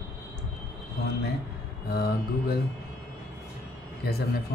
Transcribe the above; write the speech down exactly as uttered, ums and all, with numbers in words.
Phone में Google कैसे अपने फ़ोन।